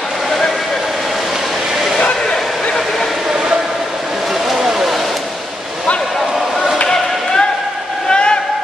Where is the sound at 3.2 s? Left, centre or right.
Centre.